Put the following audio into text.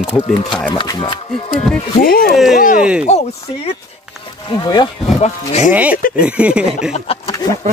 Cúp điện thoại mă, mă. Oh, shit. Ui, ya, apa?